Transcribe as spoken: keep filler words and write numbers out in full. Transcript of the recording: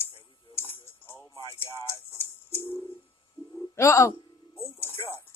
Okay, we good, we good. Oh my gosh. Uh-oh. Oh my god.